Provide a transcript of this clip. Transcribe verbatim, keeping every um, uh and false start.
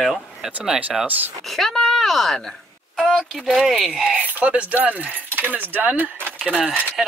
That's a nice house. Come on! Okie day. Club is done. Gym is done. Gonna head